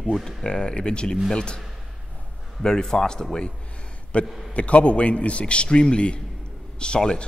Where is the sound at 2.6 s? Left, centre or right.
Centre.